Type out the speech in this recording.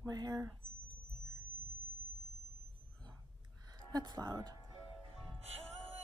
My hair. That's loud.